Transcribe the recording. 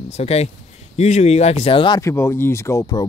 Okay? Usually, like I said, a lot of people use GoPro.